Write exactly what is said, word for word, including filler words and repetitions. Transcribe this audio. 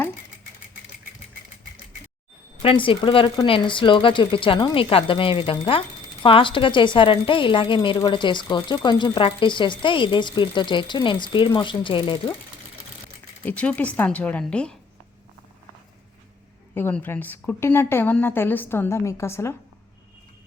Friends, ఇప్పటి వరకు నేను స్లోగా చూపించాను మీకు అర్థమయ్యే విధంగా. ఫాస్ట్గా చేశారంటే ఇలాగే మీరు కూడా చేసుకోవచ్చు. కొంచెం ప్రాక్టీస్ చేస్తే ఇదే స్పీడ్తో చేయొచ్చు. నేను స్పీడ్ మోషన్ చేయలేదు. ఇది చూపిస్తాను చూడండి. ఇదిగోండి ఫ్రెండ్స్, కుట్టినట్టు ఏమన్నా తెలుస్తుందా మీకు అసలు?